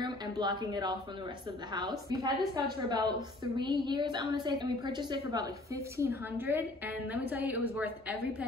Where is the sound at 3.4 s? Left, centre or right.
Centre.